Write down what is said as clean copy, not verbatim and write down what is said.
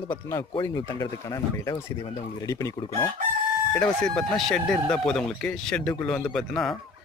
வந்து பார்த்தீங்கன்னா கோழிங்கள் தங்குறதுக்கான நம்ம இடவசதி வந்து உங்களுக்கு ரெடி பண்ணி கொடுக்கணும். இடவசதி பார்த்தீங்கன்னா ஷெட்டு இருந்தால் போதும் உங்களுக்கு. ஷெட்டுக்குள்ளே வந்து பார்த்தீங்கன்னா